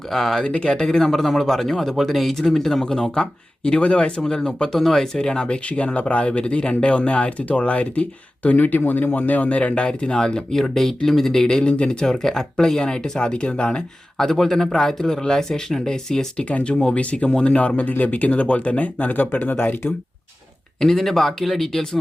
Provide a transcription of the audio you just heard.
അതിൻ്റെ category number നമ്മൾ പറഞ്ഞു. അതുപോലെ തന്നെ ഏജ് ലിമിറ്റ് നമുക്ക് നോക്കാം. 20 വയസ്സ് മുതൽ 31 വയസ്സ് വരെയാണ് അപേക്ഷിക്കാനുള്ള പ്രായപരിധി. 2-1-1993-നും 1-1-2004-നും ഈ ഒരു ഡേറ്റിലും ഇതിൻ്റെ ഇടയിലും ജനിച്ചവർക്ക് അപ്ലൈ ചെയ്യാനായിട്ട് സാധിക്കുന്നതാണ്. അതുപോലെ തന്നെ പ്രായത്തിൽ റിലാക്സേഷൻ ഉണ്ട്. എസ്സി എസ്ടിക്ക് 5-ഉം ഒബിസിക്ക് 3-ഉം നോർമലി ലഭിക്കുന്നത് പോലെ തന്നെ നൽകപ്പെടുന്നതായിരിക്കും. ഇനി ഇതിൻ്റെ ബാക്കിയുള്ള ഡീറ്റെയിൽസ്.